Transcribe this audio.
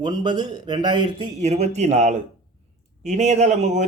9/2024. இணையதள முகவரி.